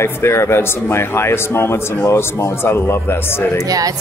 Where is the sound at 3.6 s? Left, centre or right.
Right.